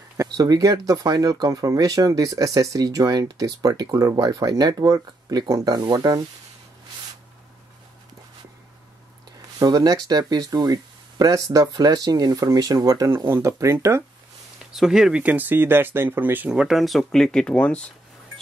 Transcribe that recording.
So we get the final confirmation, this accessory joined this particular Wi-Fi network. Click on done button. Now the next step is to press the flashing information button on the printer. So here we can see that's the information button. So click it once.